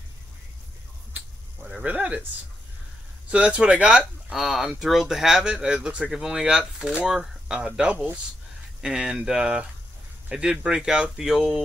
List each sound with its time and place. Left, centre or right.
1.9 s speech: right
3.3 s speech: centre
4.3 s speech: centre